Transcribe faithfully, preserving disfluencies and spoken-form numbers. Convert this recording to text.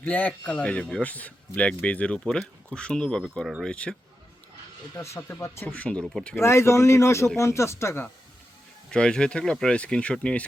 Black colour. এই যে viewers, black বেজের উপরে খুব সুন্দরভাবে করা রয়েছে। এটার সাথে পাচ্ছেন খুব সুন্দর, উপর থেকে প্রাইস অনলি নয়শো পঞ্চাশ টাকা। চয়েস হয়ে থাকলে আপনারা স্ক্রিনশট নিয়ে।